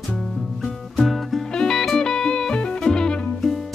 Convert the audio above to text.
(no speech)